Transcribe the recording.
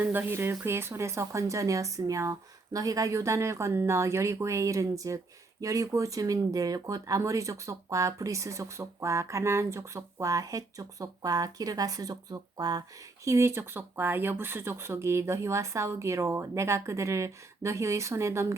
너희를 그의 손에서 건져내었으며 너희가 요단을 건너 여리고에 이른즉 여리고 주민들 곧 아모리 족속과 브리스 족속과 가나안 족속과 헷 족속과 기르가스 족속과 히위 족속과 여부스 족속이 너희와 싸우기로 내가 그들을 너희의 손에